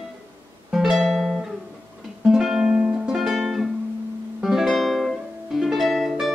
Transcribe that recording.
(no speech)